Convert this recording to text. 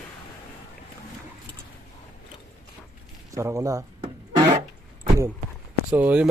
Sara ko na. Yun. So, yun.